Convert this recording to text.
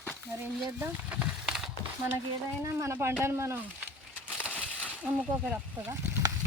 మరి ఏం చేద్దాం, మనకి ఏదైనా మన పంటను మనం అమ్ముకోక తప్పుతుందా?